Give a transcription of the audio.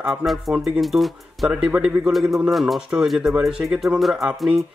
আপনার ফোনটি কিন্তু তারা টিপাটিপি করলে কিন্তু বন্ধুরা নষ্ট হয়ে যেতে পারে। সেক্ষেত্রে বন্ধুরা আপনি